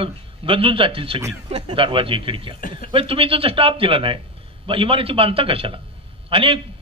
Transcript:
गंजून जातील सगळी दरवाजे, खिडक्या. म्हणजे तुम्ही तिथं स्टाफ दिला नाही, मग इमारती बांधता कशाला? आणि.